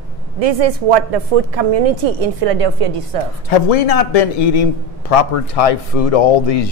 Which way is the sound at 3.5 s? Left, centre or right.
Left.